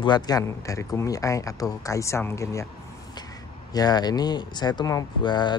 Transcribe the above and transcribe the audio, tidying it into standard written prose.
Buatkan dari Kumiai atau Kaisa mungkin ya. Ya ini saya tuh mau buat